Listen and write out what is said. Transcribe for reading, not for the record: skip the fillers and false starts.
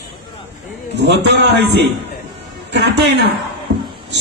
ভতরা হয়েছে, কাটে না।